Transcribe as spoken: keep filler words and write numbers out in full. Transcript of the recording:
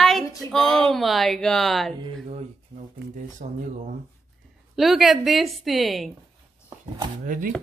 Oh my God. Here you go. You can open this on your own. Look at this thing. Okay, you ready?